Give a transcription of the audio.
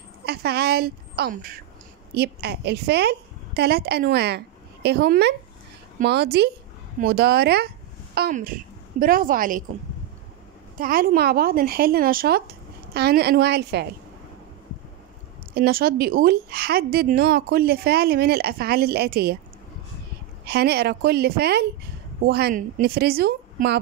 أفعال أمر. يبقى الفعل 3 أنواع، إيه هما؟ ماضي، مضارع، أمر. برافو عليكم. تعالوا مع بعض نحل نشاط عن أنواع الفعل. النشاط بيقول حدد نوع كل فعل من الأفعال الآتية. هنقرأ كل فعل وهنفرزه مع.